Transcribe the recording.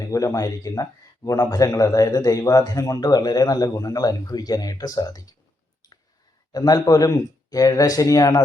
അനുകൂലമായിരിക്കുന്ന ഗുണഫലങ്ങൾ, അതായത് ദൈവാധീനം കൊണ്ട് വളരെ നല്ല ഗുണങ്ങൾ അനുഭവിക്കാനായിട്ട് സാധിക്കും. എന്നാൽ പോലും ഏഴര ശനിയാണ്.